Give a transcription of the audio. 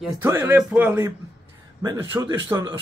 I to je lepo, ali mene čudi što